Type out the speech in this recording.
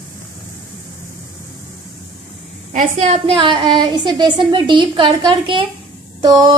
ऐसे आपने इसे बेसन में डीप कर करके तो।